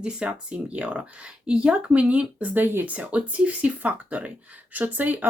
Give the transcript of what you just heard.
67 євро. І як мені здається, оці всі фактори, що цей